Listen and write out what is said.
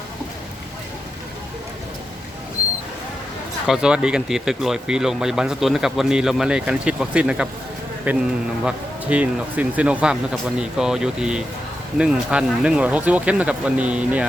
ก็สวัสดีกันที่ตึก100 ปีโรงพยาบาลสตูลนะครับวันนี้เรามาเล่กันฉีดวัคซีนนะครับเป็นวัคซีนซิโนฟาร์มนะครับวันนี้ก็อยู่ที่ 1,166 เข็มนะครับวันนี้เนี่ย